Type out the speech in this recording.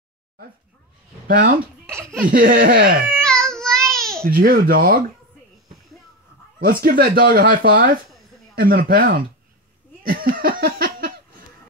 Pound? Yeah. Did you hear the dog? Let's give that dog a high five and then a pound.